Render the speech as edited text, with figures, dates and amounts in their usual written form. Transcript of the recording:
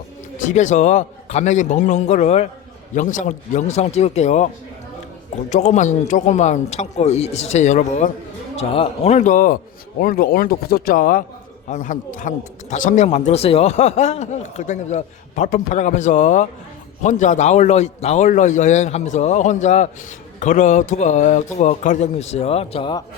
집에서 과메기 먹는 거를 영상을 찍을게요. 조금만 조금만 참고 있으세요, 여러분. 자, 오늘도 구독자 한 5명 만들었어요. 그다음에 발품 팔아가면서 혼자 나홀로 여행하면서 혼자 걸어 두벅두벅 걸어다니고 있어요. 자.